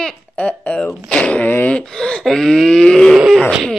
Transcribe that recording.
Uh-oh.